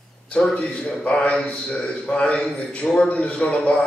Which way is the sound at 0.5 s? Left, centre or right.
Centre.